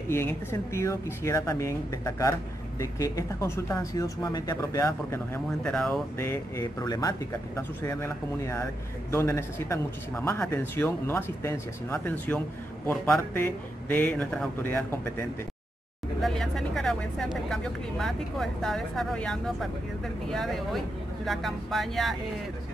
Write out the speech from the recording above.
Y en este sentido quisiera también destacar de que estas consultas han sido sumamente apropiadas porque nos hemos enterado de problemáticas que están sucediendo en las comunidades donde necesitan muchísima más atención, no asistencia, sino atención por parte de nuestras autoridades competentes. La Alianza Nicaragüense ante el Cambio Climático está desarrollando a partir del día de hoy la campaña.